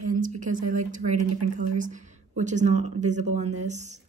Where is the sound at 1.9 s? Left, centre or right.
Right.